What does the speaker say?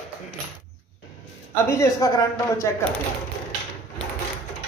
अभी जो इसका करंट वो चेक करते हैं।